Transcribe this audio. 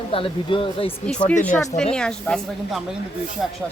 তাহলে ভিডিওটা স্ক্রিনশট দিয়ে নিয়ে আসতে হবে। নিয়ে আসবেন। তাছাড়া কিন্তু আমরা কিন্তু 200 100।